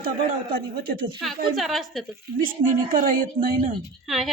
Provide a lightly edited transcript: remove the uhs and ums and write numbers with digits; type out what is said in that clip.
आता बडावतानी होतेतच. हा, कुचार असतातच. मिसनीने करा येत नाही ना. हा.